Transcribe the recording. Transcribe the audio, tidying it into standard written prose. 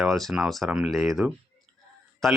చేయవలసిన అవసరం లేదు.